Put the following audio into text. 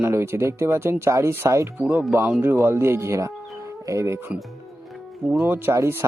রয়েছে। দেখতে পাচ্ছেন চারি সাইড পুরো বাউন্ডারি ওয়াল দিয়ে ঘেরা। এই দেখুন পুরো চারি।